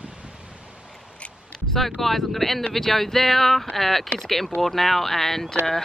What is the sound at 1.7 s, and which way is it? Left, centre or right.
Speech, centre.